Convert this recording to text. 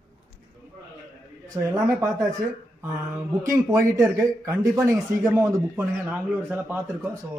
So எல்லாமே பார்த்தாச்சு. Booking போய்கிட்டே இருக்குது. கண்டிப்பாக நீங்கள் சீக்கிரமாக வந்து புக் பண்ணுங்கள். நாங்களும் ஒரு சில பார்த்துருக்கோம். ஸோ.